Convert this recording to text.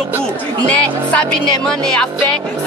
Né? Sabe, né, mano, é a fé.